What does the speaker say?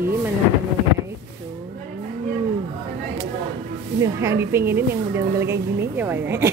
Menu-menunya itu. Ini yang dipinginin yang model-model kayak gini ya Pak ya.